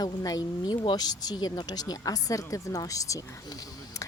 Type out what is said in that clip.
Pełnej miłości, jednocześnie asertywności.